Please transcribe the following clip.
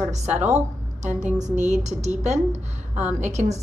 Sort of settle and things need to deepen. It can